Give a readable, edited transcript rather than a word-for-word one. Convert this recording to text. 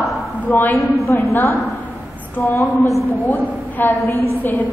Growing बढ़ना, strong मजबूत, healthy सेहत।